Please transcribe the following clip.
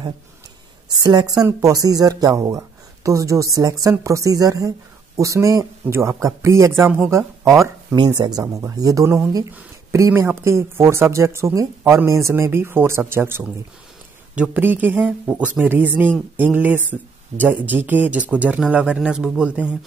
है। Selection procedure क्या होगा? तो जो सिलेक्शन प्रोसीजर है उसमें जो आपका प्री एग्जाम होगा और मेंस एग्जाम होगा, ये दोनों होंगे। प्री में आपके 4 सब्जेक्ट्स होंगे और मेंस में भी 4 सब्जेक्ट्स होंगे। जो प्री के हैं वो उसमें reasoning, English, GK जिसको जनरल अवेयरनेस भी बोलते हैं।